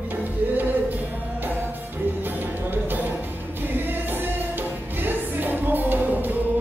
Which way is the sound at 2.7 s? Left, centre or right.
Right.